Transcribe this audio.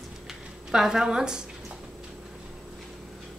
Five at once.